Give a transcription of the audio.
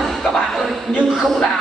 Các bạn ơi, nhưng không nào.